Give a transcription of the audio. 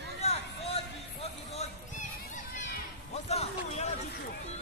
Ostani tu, Jelačiću.